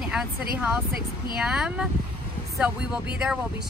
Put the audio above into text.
At City Hall, 6 p.m. So we will be there. We'll be